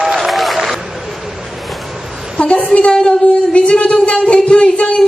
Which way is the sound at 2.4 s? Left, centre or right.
Left.